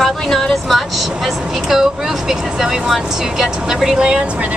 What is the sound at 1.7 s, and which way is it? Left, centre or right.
Speech, centre.